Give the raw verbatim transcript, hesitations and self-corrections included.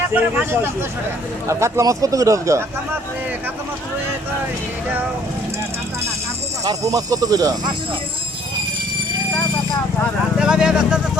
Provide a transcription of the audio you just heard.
আর কাতলা মাছ কত করে আজকে? কাতলা মাছ। কার্পু মাছ কত করে? তেলাপিয়া।